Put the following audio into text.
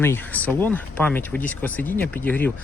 Салон, пам'ять водійського сидіння, підігрів.